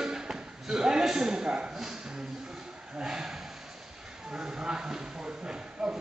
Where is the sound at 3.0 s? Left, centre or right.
Centre.